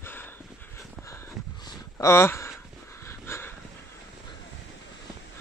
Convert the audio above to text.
Aber.